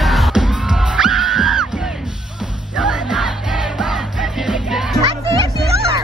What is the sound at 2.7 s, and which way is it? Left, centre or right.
Music, centre.